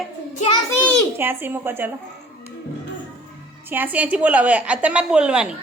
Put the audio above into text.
86. 86 મૂકો, ચલો. 86 અહીંથી બોલો હવે, આ તમારે બોલવાની.